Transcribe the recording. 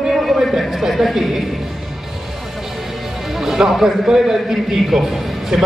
Come te. Aspetta, chi? No, questo è del Team Tico.